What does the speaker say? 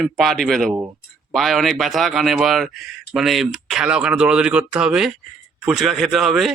পা টিপে দেবো। পায়ে অনেক ব্যথা, কারণ এবার মানে খেলা, ওখানে দৌড়াদৌড়ি করতে হবে, ফুচকা খেতে হবে।